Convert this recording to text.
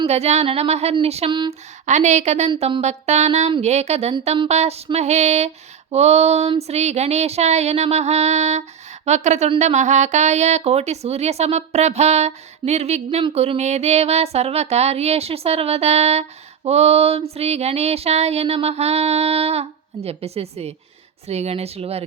గజాననమహర్నిశం అనేకదంతం భక్తానాం ఏకదంతం పాస్మహే. ఓం శ్రీ గణేశాయ నమః. వక్రతుండ మహాకాయ కోటి సూర్య సమప్రభ నిర్విఘ్నం కురు మే దేవ సర్వకార్యేషు సర్వదా. ఓం శ్రీ గణేశాయ నమః అని చెప్పేసేసి శ్రీ గణేశుల వారి.